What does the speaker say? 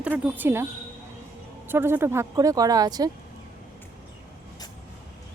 ভেতরে ঢুকছি না, ছোট ছোট ভাগ করে করা আছে।